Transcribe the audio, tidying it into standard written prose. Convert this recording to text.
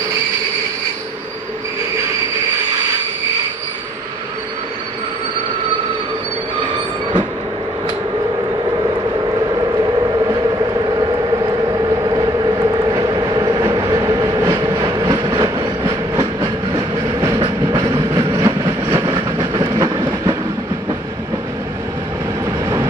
(no speech)